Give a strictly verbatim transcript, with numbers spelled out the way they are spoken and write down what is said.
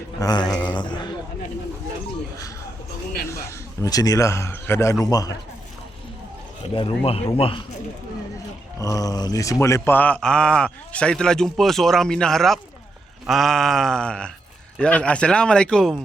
Ha. Macam ni lah keadaan rumah. Keadaan rumah, rumah. Ah, ni semua lepak. Ah, saya telah jumpa seorang Minah Arab. Ah. Ya, assalamualaikum.